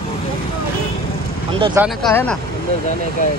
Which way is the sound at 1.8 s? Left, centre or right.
Centre.